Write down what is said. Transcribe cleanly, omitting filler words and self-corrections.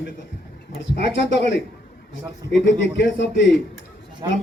Action ತಗೊಳ್ಳಿ. It is the case of the.